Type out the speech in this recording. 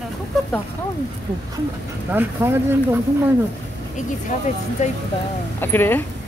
똑같다. 난 강아지 냄새 엄청 많이 나. 애기 자세 진짜 이쁘다. 아, 그래?